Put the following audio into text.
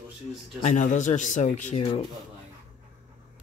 I know, those are so cute.